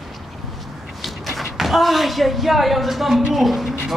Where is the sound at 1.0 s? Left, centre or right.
Centre.